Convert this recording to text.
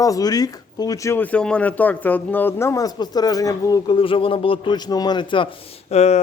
Раз у рік вийшло у мене так. Це одне в мене спостереження було, коли вже вона була точно у мене ця.